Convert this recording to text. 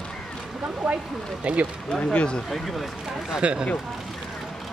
Become quite huge. Thank you. Thank you sir. Thank you.